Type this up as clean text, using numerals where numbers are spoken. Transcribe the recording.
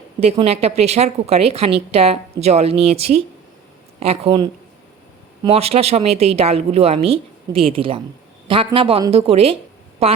দেখুন, একটা প্রেশার কুকারে খানিকটা জল নিয়েছি। এখন মশলা সমেত এই ডালগুলো আমি দিয়ে দিলাম। ঢাকনা বন্ধ করে 5